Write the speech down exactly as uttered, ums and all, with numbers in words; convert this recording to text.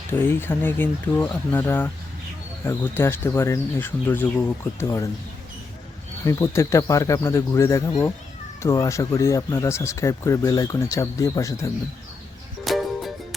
তো এইখানে কিন্তু আপনারা ঘুরতে আসতে পারেন, এই সৌন্দর্য উপভোগ করতে পারেন। আমি প্রত্যেকটা পার্ক আপনাদের ঘুরে দেখাবো, তো আশা করি আপনারা সাবস্ক্রাইব করে বেল আইকনে চাপ দিয়ে পাশে থাকবেন।